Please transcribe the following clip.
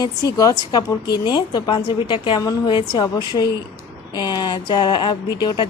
নিয়েছি গজ কাপড় কিনে। তো পাঞ্জাবিটা কেমন হয়েছে অবশ্যই যারা ভিডিওটা।